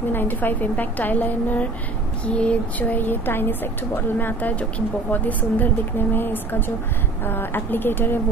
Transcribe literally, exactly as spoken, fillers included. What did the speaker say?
Ninety five impact eyeliner. ये जो है ये टाइनी सेक्टर बॉटल में आता है, जो कि बहुत ही सुंदर दिखने में है। इसका जो एप्लीकेटर है वो।